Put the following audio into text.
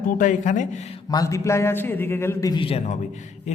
টুটা এখানে মাল্টিপ্লাই আছে, এদিকে গেলে ডিভিশন হবে।